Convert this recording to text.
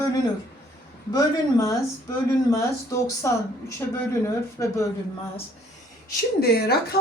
Bölünür. Bölünmez, bölünmez, 90 3'e bölünür ve bölünmez. Şimdi rakam.